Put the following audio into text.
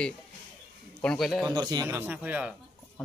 କ'ଣ କହିଲେ? କନ୍ଦରସିଂହା ଗ୍ରାମ।